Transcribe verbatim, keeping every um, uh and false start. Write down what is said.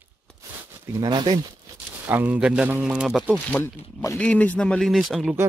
Tingnan natin. Ang ganda ng mga bato. Mal- malinis na malinis ang lugar.